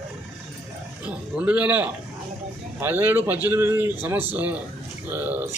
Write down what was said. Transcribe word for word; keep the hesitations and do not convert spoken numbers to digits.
రెండు వేల పదిహేడు పద్దెనిమిది సంవత్సర.